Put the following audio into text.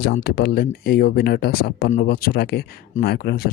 জানতে পারলেন এই অভিনয়টা 56 বছর আগে নায়ক রাজের।